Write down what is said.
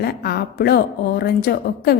ആപ്പിളോ ഓറഞ്ചോ ഒക്കെ.